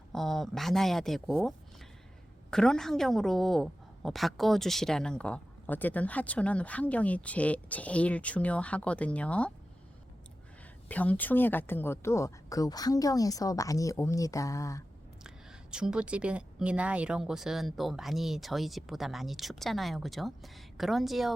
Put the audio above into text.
많아야 되고 그런 환경으로 바꿔주시라는 거. 어쨌든 화초는 환경이 제일 중요하거든요. 병충해 같은 것도 그 환경에서 많이 옵니다. 중부지방이나 이런 곳은 또 많이 저희 집보다 많이 춥잖아요. 그죠? 그런 지역.